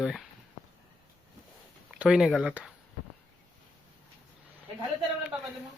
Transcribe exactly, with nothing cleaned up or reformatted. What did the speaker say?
तोही नाही घालत. हे घालत जरा म्हणा बाबाले मग.